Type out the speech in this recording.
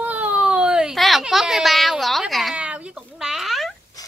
Ui, thấy không, có cái bao rõ ràng. Bao với cục đá.